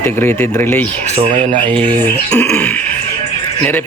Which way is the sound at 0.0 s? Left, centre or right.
Centre.